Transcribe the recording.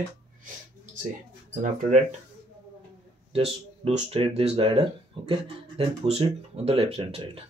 See, and after that just do straight this guider. Okay, then push it on the left hand side.